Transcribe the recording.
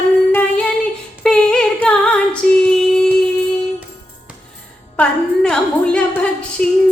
అన్నయని పేర్గాంచి పన్నముల.